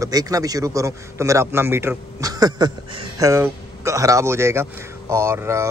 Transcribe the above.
देखना भी शुरू करूं तो मेरा अपना मीटर ख़राब हो जाएगा। और।